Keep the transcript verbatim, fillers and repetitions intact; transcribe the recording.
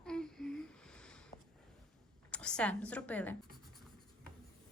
Угу. Все, зробили.